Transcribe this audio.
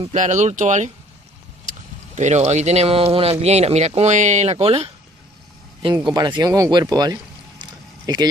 Ejemplar adulto, ¿vale? Pero aquí tenemos una cría. Mira cómo es la cola en comparación con el cuerpo, ¿vale? El que